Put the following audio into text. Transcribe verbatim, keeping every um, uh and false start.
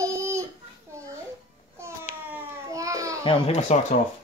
Yeah, I'm gonna take my socks off.